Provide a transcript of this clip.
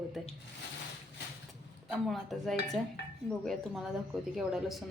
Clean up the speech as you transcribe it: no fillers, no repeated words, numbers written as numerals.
होतं आहे, त्यामुळं आता जायचं आहे. बघूया, तुम्हाला दाखवते केवढा लसूण.